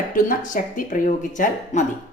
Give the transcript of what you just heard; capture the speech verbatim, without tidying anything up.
പറ്റുന്ന ശക്തി പ്രയോഗിച്ചാൽ മതി.